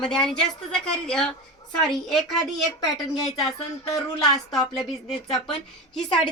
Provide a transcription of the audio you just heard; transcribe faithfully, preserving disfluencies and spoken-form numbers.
मध्ये आणि जास्त जर खरेदी, सॉरी, एखादी एक पॅटर्न घ्यायचा असेल तर रूल असतो आपल्या बिझनेसचा पण ही साडी.